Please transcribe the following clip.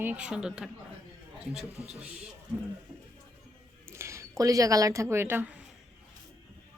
অনেক সুন্দর থাকবে। 350। কলিজা কালার থাকবে এটা।